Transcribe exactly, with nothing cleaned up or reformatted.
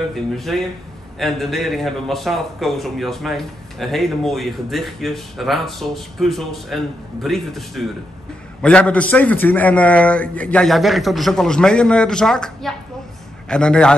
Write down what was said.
In het museum. En de leerlingen hebben massaal gekozen om Jasmijn een hele mooie gedichtjes, raadsels, puzzels en brieven te sturen. Maar jij bent dus zeventien en uh, ja, jij werkt er dus ook wel eens mee in uh, de zaak? Ja, klopt. En dan, ja,